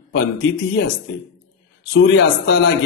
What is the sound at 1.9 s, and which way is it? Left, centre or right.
Speech, left.